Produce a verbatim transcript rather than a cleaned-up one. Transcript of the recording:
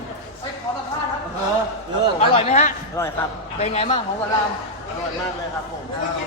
เฮ้ยขอสัมภาษณ์ครับ เออ อร่อยไหมฮะ อร่อยครับ เป็นไงบ้างของสอนราม อร่อยมากเลยครับผม